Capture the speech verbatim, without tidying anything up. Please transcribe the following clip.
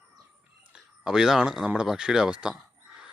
അപ്പോൾ ഇതാണ് നമ്മുടെ പക്ഷിയുടെ അവസ്ഥ.